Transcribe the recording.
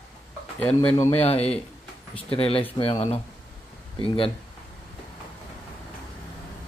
Yan mo yun mamaya, i-sterilize mo yung ano, pinggan.